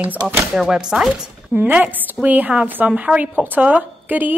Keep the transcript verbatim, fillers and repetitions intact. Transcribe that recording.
Off of their website. Next, we have some Harry Potter goodies.